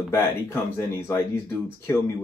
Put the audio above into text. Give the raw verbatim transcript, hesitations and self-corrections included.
The bat, he comes in, he's like, these dudes kill me.